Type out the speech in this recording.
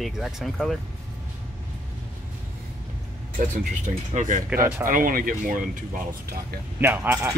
The exact same color. That's interesting. Okay. Good I don't want to get more than 2 bottles of Taka. No,